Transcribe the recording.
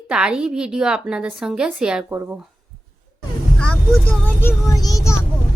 তারই ভিডিও আপনাদের সঙ্গে শেয়ার করব। আবু তোমাদের ঘরে যাবো।